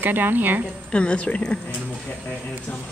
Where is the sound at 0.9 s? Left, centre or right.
Left.